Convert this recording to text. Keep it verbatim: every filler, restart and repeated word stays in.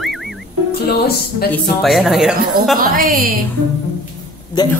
Close, but no. Easy pa yan, ang hirap. Oo nga eh.